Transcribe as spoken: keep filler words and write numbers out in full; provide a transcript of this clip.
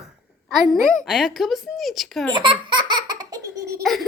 Anne. Ayakkabısını niye çıkardın?